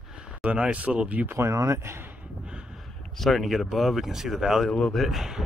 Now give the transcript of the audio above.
A nice little viewpoint on it. Starting to get above, we can see the valley a little bit.